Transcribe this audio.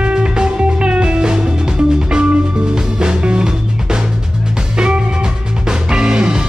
(no speech)